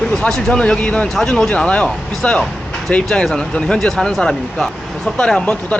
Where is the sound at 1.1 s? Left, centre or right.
Centre.